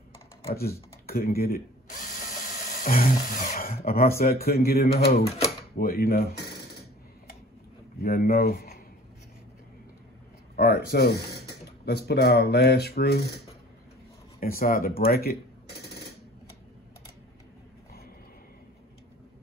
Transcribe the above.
I just couldn't get it. I said I couldn't get in the hole. Well, you know. All right, so let's put our last screw inside the bracket.